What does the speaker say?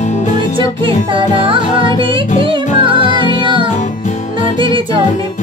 দুই চোখে তারা হারে কি মায়া, নদীর জলে।